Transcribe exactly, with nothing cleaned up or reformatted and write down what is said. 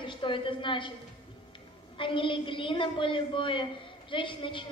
Что это значит? Они легли на поле боя. Жизнь начинается.